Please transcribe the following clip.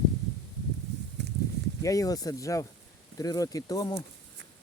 Я його саджав 3 роки тому.